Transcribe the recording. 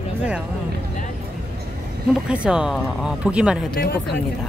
보세요. 행복하죠. 보기만 해도 행복합니다.